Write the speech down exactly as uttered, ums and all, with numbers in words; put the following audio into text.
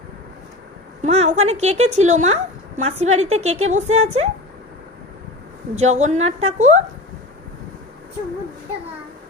মা, ওখানে কে কে ছিল মা? মাসি বাড়িতে কে কে বসে আছে? জগন্নাথ ঠাকুর। সুভদ্রা।